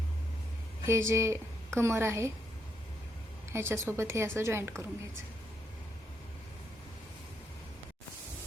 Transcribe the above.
हे जे कमर आहे ह्याच्यासोबत हे असं जॉईंट करून घ्यायचं.